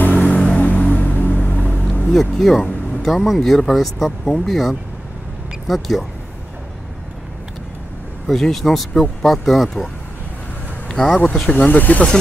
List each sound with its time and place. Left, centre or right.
0.0 s music: left
1.7 s vehicle: left
2.0 s speech: centre
8.3 s speech: centre
10.9 s a sound: centre
11.1 s speech: centre
11.5 s speech: left